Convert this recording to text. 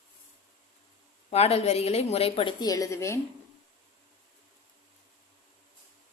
பாடல் வரிகளை முறைப்படுத்தி எழுதுவேன்.